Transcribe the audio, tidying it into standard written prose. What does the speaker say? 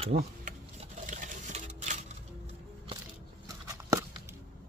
Tamam.